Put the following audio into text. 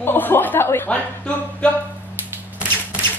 Oh, tak boleh. 1, 2, go.